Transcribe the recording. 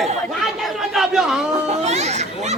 நான் கேட்க அப்படியே.